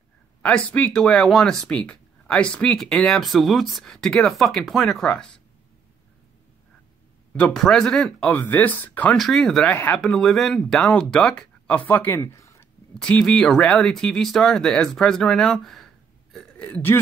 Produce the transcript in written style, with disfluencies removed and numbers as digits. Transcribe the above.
I speak the way I want to speak. I speak in absolutes to get a fucking point across. The president of this country that I happen to live in, Donald Duck, a fucking TV, a reality TV star that as the president right now,